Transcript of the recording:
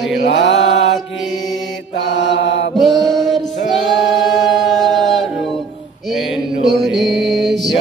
Marilah kita berseru Indonesia.